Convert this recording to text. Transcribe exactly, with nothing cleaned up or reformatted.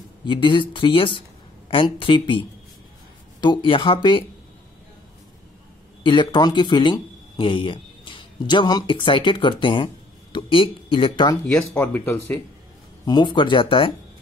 ये this is three s and three p. तो यहाँ पे इलेक्ट्रॉन की फिलिंग यही है। जब हम एक्साइटेड करते हैं तो एक electron S orbital से मूव कर जाता है।